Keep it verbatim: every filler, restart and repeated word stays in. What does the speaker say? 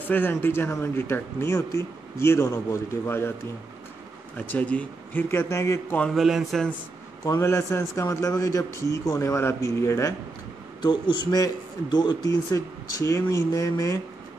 Surface antigen हमें detect नहीं होती, ये दोनों पॉजिटिव आ जाती हैं। अच्छा जी, फिर कहते हैं कि कॉन्वेलेसेंस, कॉन्वेलेसेंस का मतलब है कि जब ठीक होने वाला पीरियड है तो उसमें दो तीन से छः महीने में।